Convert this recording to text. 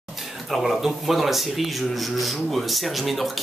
Alors voilà, donc moi dans la série, je joue Serge Menorquin.